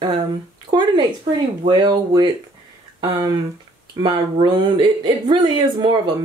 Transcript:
Coordinates pretty well with my room. It really is more of a